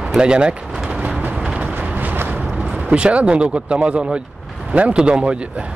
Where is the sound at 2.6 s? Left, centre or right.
Centre.